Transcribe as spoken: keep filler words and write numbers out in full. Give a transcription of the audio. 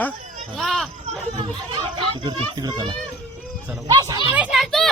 तिकडे तिकडे चला चला.